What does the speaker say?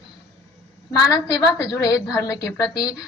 मानव सेवा से जुड़े धर्म के प्रति।